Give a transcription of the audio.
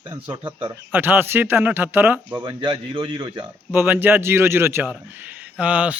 378 88378 52004۔ 52004۔